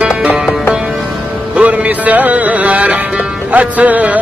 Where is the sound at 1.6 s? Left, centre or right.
Right.